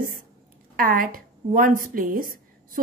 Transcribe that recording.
At ones place. So